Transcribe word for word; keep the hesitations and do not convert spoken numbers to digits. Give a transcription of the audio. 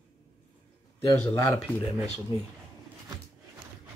There's a lot of people that mess with me.